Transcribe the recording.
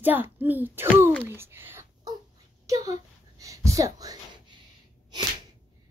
Adopt Me toys. Oh my god. So,